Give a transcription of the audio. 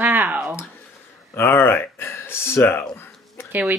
Wow. All right. So. Okay, we